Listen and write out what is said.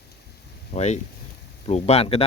ไว้ปลูกบ้านก็ได้